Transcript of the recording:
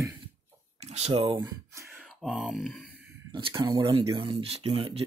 So that's kind of what I'm doing. I'm just doing it.